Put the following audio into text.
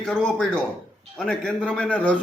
કરવો પડ્યો અને કેન્દ્રમાં એને રજૂ.